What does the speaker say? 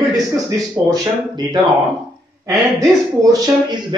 We'll discuss this portion later on, and this portion is